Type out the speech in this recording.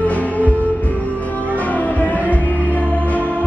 (no speech)